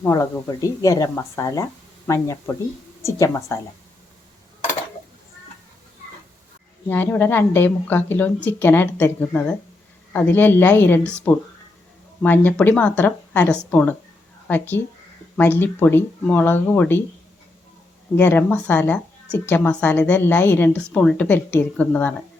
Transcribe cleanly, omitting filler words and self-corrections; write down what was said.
മുളക് പൊടി, ഗരം മസാല, മഞ്ഞൾപ്പൊടി, ചിക്കൻ മസാല. ഞാനിവിടെ 2.75 കിലോ ചിക്കനാണ് എടുത്തിരിക്കുന്നത്. അതിലെല്ലാം 2 സ്പൂൺ, മഞ്ഞൾപ്പൊടി മാത്രം അര സ്പൂണ്, ബാക്കി മല്ലിപ്പൊടി, മുളക് പൊടി, ഗരം മസാല, ചിക്കൻ മസാല ഇതെല്ലാം 2 സ്പൂണിട്ട് പുരട്ടിയിരിക്കുന്നതാണ്.